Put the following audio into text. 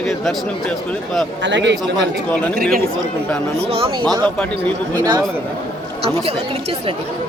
దర్శనం చేసుకుని పుణ్యం సంపాదించుకోవాలని మేము కోరుకుంటున్నాను. మాతో పాటు మీకు పుణ్యం వస్తుంది. నమస్తే. అక్కడ ఇచ్చేసిరండి.